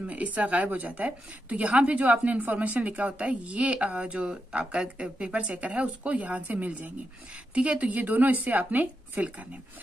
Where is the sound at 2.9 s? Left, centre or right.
Right.